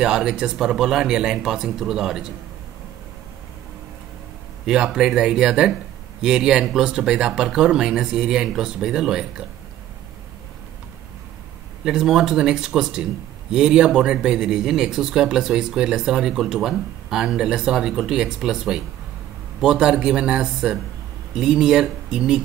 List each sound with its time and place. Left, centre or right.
0.0 s a man's voice: centre
4.6 s a man's voice: centre
11.8 s a man's voice: centre